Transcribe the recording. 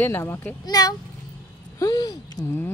দে না আমাকে। নাও।